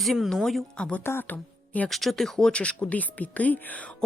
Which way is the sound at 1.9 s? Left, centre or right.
Centre.